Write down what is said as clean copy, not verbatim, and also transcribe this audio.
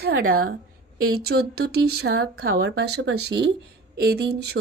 ছাড়া এই 14টি শাক খাওয়ার পাশাপাশি এদিন।